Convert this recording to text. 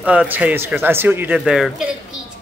Taste, Chris. I see what you did there. Get it, Pete.